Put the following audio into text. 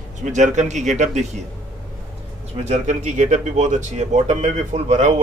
इसमें जरकन की गेटअप देखिए, इसमें जरकन की गेटअप भी बहुत अच्छी है। बॉटम में भी फुल भरा हुआ।